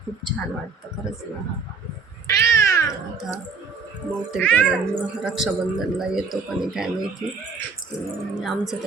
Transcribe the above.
खूप छान वाटतं खरंच ना. आता बहुतेक दादा रक्षाबंधनला येतो का नाही काय माहिती. आणि आमचं.